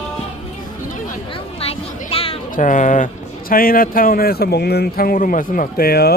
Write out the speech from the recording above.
너무 맛있다. 자, 차이나타운에서 먹는 탕후루 맛은 어때요?